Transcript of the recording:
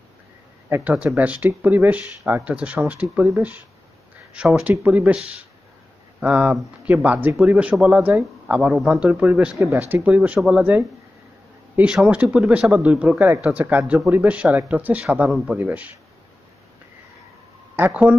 একটা হচ্ছে ব্যষ্টিক পরিবেশ আর একটা হচ্ছে সমষ্টিক পরিবেশ। সমষ্টিক পরিবেশ কে বাহ্যিক পরিবেশও বলা যায়, আবার অভ্যন্তরীণ পরিবেশকে ব্যষ্টিক পরিবেশও বলা যায়। এই সমষ্টিক পরিবেশ আবার দুই প্রকার, একটা হচ্ছে কার্য পরিবেশ আর একটা হচ্ছে সাধারণ পরিবেশ। এখন